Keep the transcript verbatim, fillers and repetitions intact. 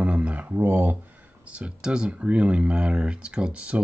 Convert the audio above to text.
On that roll, so it doesn't really matter. It's called.